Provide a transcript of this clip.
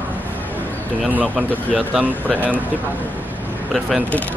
Dengan melakukan kegiatan preventif.